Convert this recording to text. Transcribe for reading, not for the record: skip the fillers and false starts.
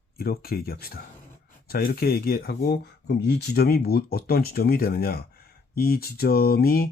이렇게 얘기합시다. 자, 이렇게 얘기하고 그럼 이 지점이 어떤 지점이 되느냐? 이 지점이